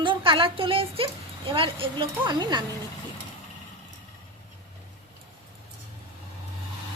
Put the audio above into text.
সুন্দর কালার চলে এসছে। এবার এগুলোকেও আমি নামিয়ে নিচ্ছি।